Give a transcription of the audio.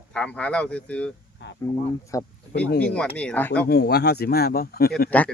ถามหาเราซื่อ ครับ อืมครับ ๆมีงวดนี้นะ เพิ่นฮู้ว่าเฮาสิมาบ่ เฮ็ดให้เป็น